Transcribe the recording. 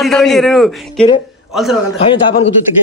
के अरे? होइन, जापानको दुध।